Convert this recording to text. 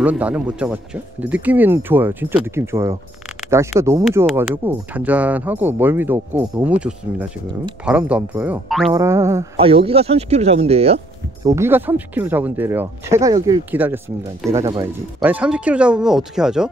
물론 나는 못 잡았죠. 근데 느낌은 좋아요. 진짜 느낌 좋아요. 날씨가 너무 좋아가지고 잔잔하고 멀미도 없고 너무 좋습니다. 지금 바람도 안 불어요. 나와라. 아, 여기가 30kg 잡은 데예요? 여기가 30kg 잡은 데래요. 제가 여기를 기다렸습니다. 내가 잡아야지. 만약 30kg 잡으면 어떻게 하죠?